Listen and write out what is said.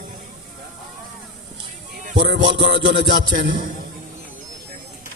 পরের বল করার জন্য যাচ্ছেন।